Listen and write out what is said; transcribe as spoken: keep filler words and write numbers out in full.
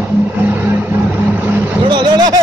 ನೋಡು.